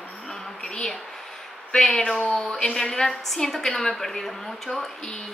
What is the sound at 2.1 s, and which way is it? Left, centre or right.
Speech, left.